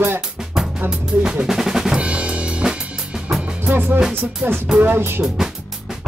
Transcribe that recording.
And pleading. Profferings of desperation.